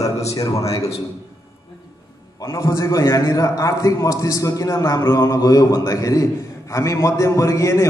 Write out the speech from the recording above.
हजारको सेयर बनाएको छु। भन्न खोजेको यहाँनिर आर्थिक मस्तिष्क किन नाम रहन गयो भन्दाखेरि हामी मध्यमवर्गीय नै।